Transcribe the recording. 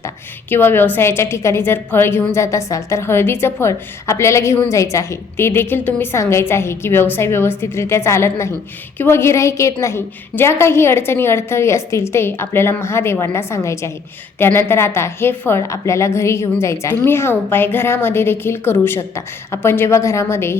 किंवा व्यवसायाच्या ठिकाणी जर फळ घेऊन जात असाल तर हळदीचं फळ आपल्याला घेऊन जायचं आहे. ते देखील तुम्ही सांगायचं आहे की व्यवसाय व्यवस्थितरित्या चालत नाही किंवा गिऱ्हाईक येत नाही, ज्या काही अडचणी अडथळे असतील ते आपल्याला महादेवांना सांगायचे आहे. त्यानंतर आता हे फळ आपल्याला घरी घेऊन जायचं आहे. तुम्ही हा उपाय घरामध्ये देखील करू शकता. आपण जेव्हा घरामध्ये